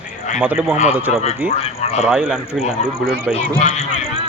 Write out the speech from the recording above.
మొదటి బహుమతి వచ్చేటప్పటికి రాయల్ ఎన్ఫీల్డ్ అండి, బుల్లెట్ బైక్.